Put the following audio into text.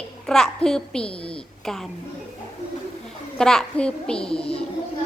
กระพือปีกกัน กระพือปีก